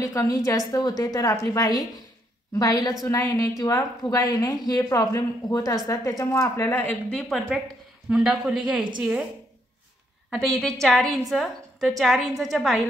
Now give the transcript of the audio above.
कमी जास्त होते तर आपली बाहीला चुना येणे किंवा फुगा येणे हे प्रॉब्लेम होत असतात. त्याच्यामुळे आपल्याला अगदी परफेक्ट मुंडा खोली घ्यायची आहे. आता इथे 4 इंच, तर 4 इंचाच्या बाहीला.